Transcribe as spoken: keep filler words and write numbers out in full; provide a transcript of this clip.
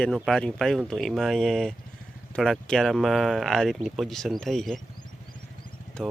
એનું પાણી પાયું હતું, એમાં અહીંયા થોડાક ક્યારામાં આ રીતની પોઝિશન થઈ છે. તો.